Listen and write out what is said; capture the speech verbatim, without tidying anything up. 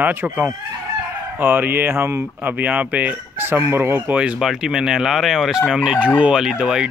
आ चुका हूँ और ये हम अब यहाँ पे सब मुर्गों को इस बाल्टी में नहला रहे हैं और इसमें हमने जुओं वाली दवाई।